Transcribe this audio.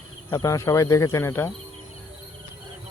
আপনারা সবাই দেখেছেন এটা।